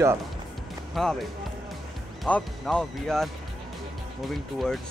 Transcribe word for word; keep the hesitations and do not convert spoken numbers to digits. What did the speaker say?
हाँ भाई, अब now we are moving towards.